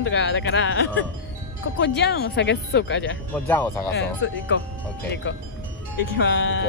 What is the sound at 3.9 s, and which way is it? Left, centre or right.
Speech, left.